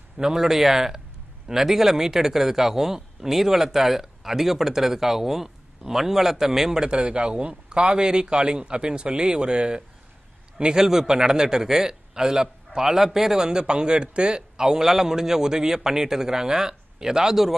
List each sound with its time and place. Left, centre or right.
0.2 s a man's voice: centre
6.8 s a man's voice: right; by 17.6 s centre